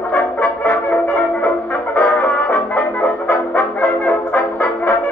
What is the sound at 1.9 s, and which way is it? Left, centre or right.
Music, left.